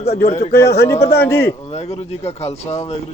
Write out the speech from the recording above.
جڑ چکے آ۔ ہاں جی پردھان جی۔ واہگرو جی کا خالصہ، واہگرو۔